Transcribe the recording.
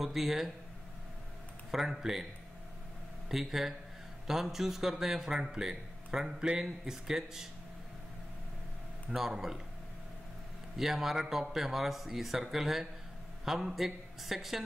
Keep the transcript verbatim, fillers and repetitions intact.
होती है front plane, ठीक है। तो हम चूज करते हैं front plane, front plane sketch normal. ये हमारा टॉप पे हमारा ये सर्कल है। हम एक सेक्शन।